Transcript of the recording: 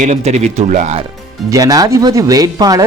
மேலும் தெரிவித்துள்ளார். ஜனாதிபதி வேட்பாளர்.